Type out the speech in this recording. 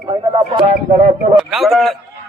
गाव कुठलं?